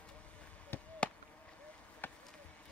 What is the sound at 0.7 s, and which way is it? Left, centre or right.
Chop, left.